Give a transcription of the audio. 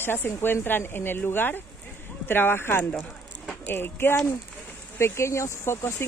Ya se encuentran en el lugar trabajando. Quedan pequeños focos.